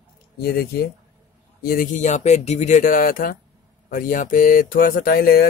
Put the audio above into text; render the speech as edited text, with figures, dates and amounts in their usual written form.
ये देखिए यहाँ पे डीवीडी राइटर आया था और यहाँ पे थोड़ा सा टाइम लगेगा।